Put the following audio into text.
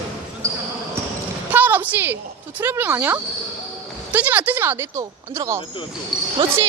파울 없이. 저 트래블링 아니야? 뜨지 마, 뜨지 마. 내 또. 안 들어가. 그렇지.